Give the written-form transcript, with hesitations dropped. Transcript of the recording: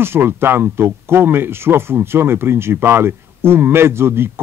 Soltanto come sua funzione principale un mezzo di